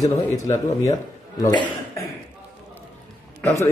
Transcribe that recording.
নহয়, এই ঠেলাটো আমি ইয়াত লগাই। তাৰপিছত।